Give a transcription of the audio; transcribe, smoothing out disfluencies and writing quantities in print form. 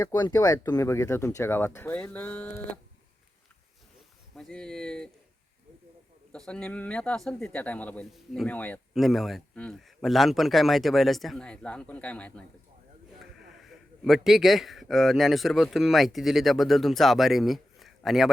कोणते वयात तुम्ही बघितलं तुमच्या गावात? बैल म्हणजे तसं निम्म्यात असेल ते त्या टायमाला बैल निम्म्या वयात. निम्म्या वयात. हम्म. मग लहानपण काय माहिती आहे बैलाच त्या? नाही, लहानपण काय माहित नाही त्याचं. बरं, ठीक आहे. ज्ञानेश्वर भाऊ, तुम्ही माहिती दिली त्याबद्दल तुमचा आभार आहे मी आणि या.